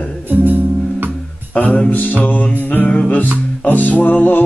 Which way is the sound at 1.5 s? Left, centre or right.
Left.